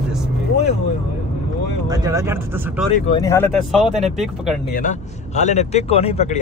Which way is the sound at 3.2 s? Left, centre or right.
Centre.